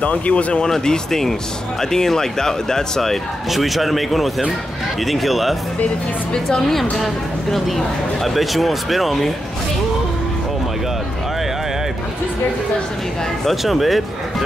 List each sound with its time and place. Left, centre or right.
0.0 s speech: left
0.7 s speech: centre
6.3 s speech: centre
13.5 s speech: centre